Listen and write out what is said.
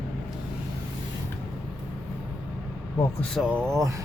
บขส.